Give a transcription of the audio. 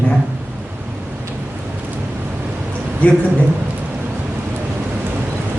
นะ ยืดขึ้นนิด